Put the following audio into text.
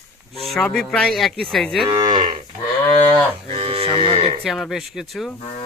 সবই প্রায় একই সাইজের। এই যে সামনে দেখছি আমরা বেশ কিছু।